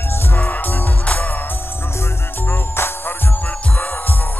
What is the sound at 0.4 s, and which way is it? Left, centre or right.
Music, left.